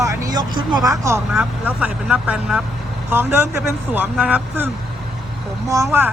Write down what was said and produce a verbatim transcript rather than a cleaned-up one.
อันนี้ยกชุดหม้อพักออกนะครับ แล้วใส่เป็นหน้าแปลนนะครับ ของเดิมจะเป็นสวมนะครับ ซึ่ง ผมมองว่า